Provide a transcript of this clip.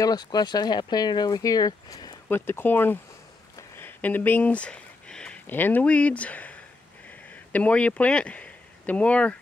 Yellow squash I have planted over here with the corn and the beans and the weeds. The more you plant, the more.